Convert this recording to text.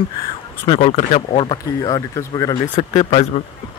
उसमें कॉल करके आप और बाकी डिटेल्स वगैरह ले सकते हैं। प्राइस।